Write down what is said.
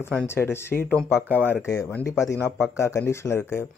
Front side சீட்டும் பக்காவாக இருக்குது. வண்டி பார்த்தீங்கன்னா பக்கா கண்டிஷனில் இருக்குது.